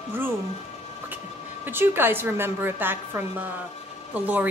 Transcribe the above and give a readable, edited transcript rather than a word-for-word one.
Room. Okay. But you guys remember it back from the Lori.